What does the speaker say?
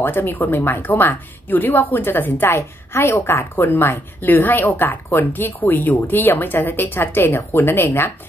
จะมีคนใหม่ๆเข้ามา อยู่ที่ว่าคุณจะตัดสินใจให้โอกาสคนใหม่ หรือให้โอกาสคนที่คุยอยู่ที่ยังไม่ชัดเจนกับคุณนั่นเองนะ